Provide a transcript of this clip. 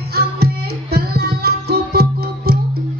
Ame belalang kupu-kupu.